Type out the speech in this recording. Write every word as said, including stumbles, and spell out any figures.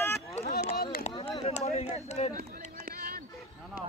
Bowling, excellent.